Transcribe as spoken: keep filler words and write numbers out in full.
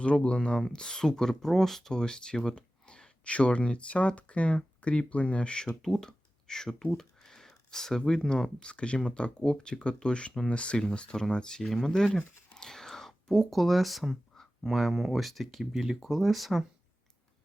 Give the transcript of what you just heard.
Зроблена супер просто. Ось ці от чорні цятки кріплення, що тут, що тут. Все видно, скажімо так, оптика точно не сильна сторона цієї моделі. По колесам маємо ось такі білі колеса.